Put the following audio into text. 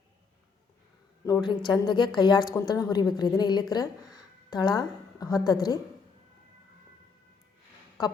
ನೋಡ್ರಿ, ಹಿಂಗೆ ಚಂದಾಗೆ ಕೈ ಆಡ್ಸ್ಕೊಂತನೇ ಹುರಿಬೇಕು ರೀ ಇದನ್ನು, ಇಲ್ಲಿಕ್ರೆ ತಳ ಹೊತ್ತತ್ರಿ.